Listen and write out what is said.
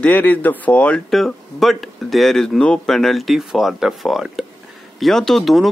There is the fault but there is no penalty for the fault. या तो दोनों।